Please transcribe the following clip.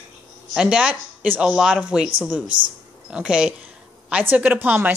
And that is a lot of weight to lose. Okay. I took it upon myself.